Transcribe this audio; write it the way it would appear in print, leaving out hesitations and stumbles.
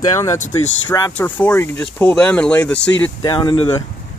Down, that's what these straps are for. You can just pull them and lay the seat down into the